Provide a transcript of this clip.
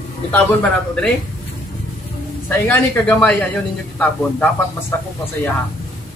Itabon ba nato dire? Sa ingani kagamay, ayaw ninyo kitabon, dapat mas dako pa sa iyaha.